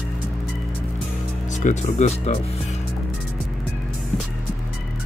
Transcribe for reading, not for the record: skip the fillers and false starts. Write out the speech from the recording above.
Let's get to the good stuff.